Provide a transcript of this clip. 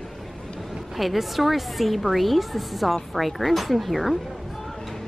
Okay, this store is Sea Breeze. This is all fragrance in here.